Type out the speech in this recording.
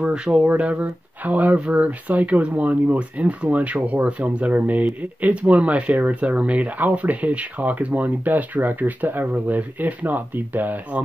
Or whatever. However, Psycho is one of the most influential horror films ever made. It's one of my favorites ever made. Alfred Hitchcock is one of the best directors to ever live, if not the best.